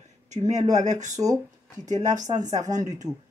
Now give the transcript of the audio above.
Tu mets l'eau avec seau, tu te laves sans savon du tout.